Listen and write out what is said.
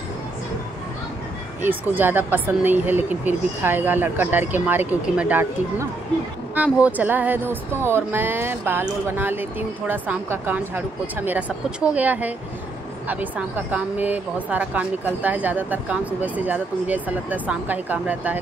इसको ज़्यादा पसंद नहीं है लेकिन फिर भी खाएगा लड़का डर के मारे, क्योंकि मैं डांटती हूँ ना। काम हो चला है दोस्तों और मैं बाल वाल बना लेती हूँ थोड़ा। शाम का काम, झाड़ू पोछा मेरा सब कुछ हो गया है। अभी शाम का काम में बहुत सारा काम निकलता है, ज़्यादातर काम सुबह से ज़्यादा तो मुझे ऐसा लगता है शाम का ही काम रहता है।